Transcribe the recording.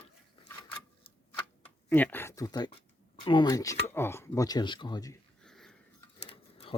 Nie, tutaj. Momencik. O, bo ciężko chodzi.